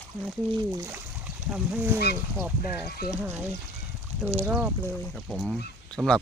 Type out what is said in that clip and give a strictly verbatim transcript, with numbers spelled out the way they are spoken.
นะที่ ทำให้ขอบบ่อเสียหาย โดยรอบเลย ครับผมสำหรับ